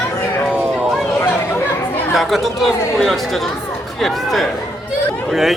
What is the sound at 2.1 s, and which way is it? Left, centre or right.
A man's voice, centre.